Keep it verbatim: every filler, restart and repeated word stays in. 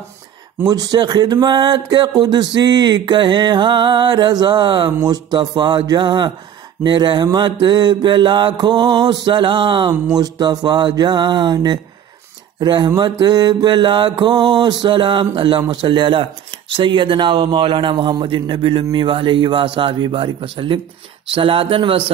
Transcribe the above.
मुझसे खिदमत के कुदसी कहे हाँ रज़ा। मुस्तफ़ा जान रहमत पे लाखों सलाम, मुस्तफ़ा जान रहमत पे लाखों सलाम। अल्लाहुम्मा सल्ली अला सय्यदना व मौलाना मुहम्मदिन नबील उम्मी व अलैहि व असहाबिही बारिक वसल्लम सलातन व।